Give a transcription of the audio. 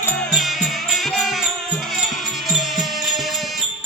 (no speech)